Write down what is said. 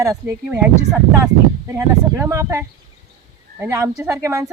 असले किंवा ह्यांची सत्ता असली तर ह्यांना सगळं माफ आहे. म्हणजे आमच्यासारखे माणसं.